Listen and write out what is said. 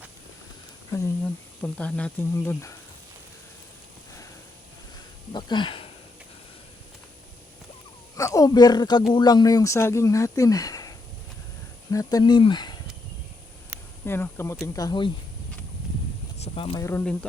Ayun yun, puntahan natin yun doon. Baka na-over kagulang na yung saging natin natanim. Ayan o, kamuting kahoy. Saka mayroon din.